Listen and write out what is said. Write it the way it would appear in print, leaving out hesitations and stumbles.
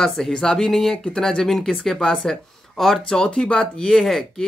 हिसाब ही नहीं है कितना जमीन किसके पास है। और चौथी बात यह है कि।